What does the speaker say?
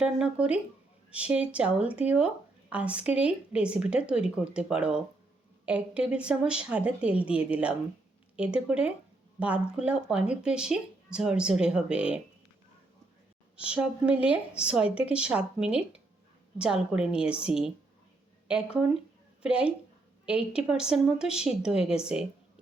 রান্না করি সেই চাউল দিয়েও আজকের এই রেসিপিটা তৈরি করতে পারো। 1 টেবিল চামচ সাদা তেল দিয়ে দিলাম, এতে করে ভাতগুলো অনেক বেশি ঝরঝরে হবে। সব মিলিয়ে 6 থেকে 7 মিনিট জাল করে নিয়েছি। এখন প্রায় 80% মতো সিদ্ধ হয়ে গেছে।